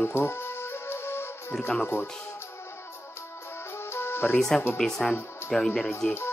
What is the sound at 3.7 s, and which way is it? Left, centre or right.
Music, left.